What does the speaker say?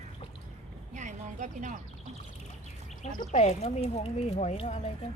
ง่ายมองก็พี่น้อง มันก็แปลกเนาะมีหงมีหอยเนาะอะไรก็